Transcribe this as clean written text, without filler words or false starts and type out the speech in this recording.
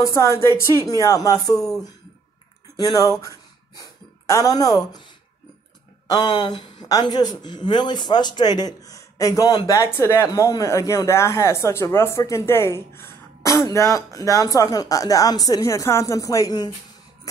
Times they cheat me out my food. You know, I don't know. I'm just really frustrated and going back to that moment again that I had such a rough freaking day. Now I'm sitting here contemplating.